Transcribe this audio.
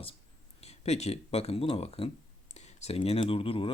Peki bakın buna bakın. Sen gene durdur.